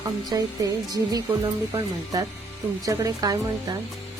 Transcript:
आमच्या इथे झिली कोलंबी पण म्हणतात, तुमच्याकडे काय म्हणतात?